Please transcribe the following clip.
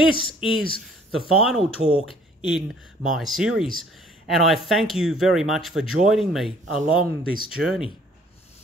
This is the final talk in my series, and I thank you very much for joining me along this journey.